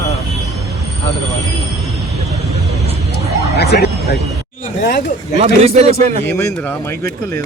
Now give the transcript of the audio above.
హాజరవ్వాలి. ఏమైందిరా? మైక్ పెట్టుకోలేదు.